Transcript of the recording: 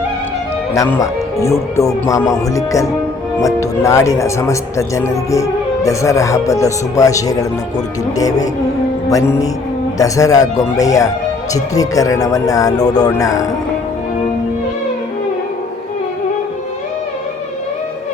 ನಮ್ಮ ಯೂಟ್ಯೂಬ್ ಮಾಮ ಹುಲಿಕಲ್ ಮತ್ತು ನಾಡಿನ ಸಮಸ್ತ ಜನರಿಗೆ ದಸರಾ ಹಬ್ಬದ ಶುಭಾಶಯಗಳನ್ನು ಕೋರುತ್ತಿದ್ದೇವೆ. ಬನ್ನಿ, ದಸರಾ ಗೊಂಬೆಯ ಚಿತ್ರೀಕರಣವನ್ನು ನೋಡೋಣ.